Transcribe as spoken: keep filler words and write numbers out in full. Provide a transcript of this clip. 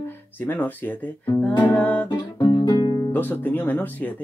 Si menor siete, Do sostenido menor siete.